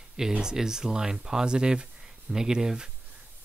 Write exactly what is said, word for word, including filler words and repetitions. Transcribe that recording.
is, is the line positive, negative,